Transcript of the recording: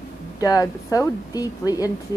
dug so deeply into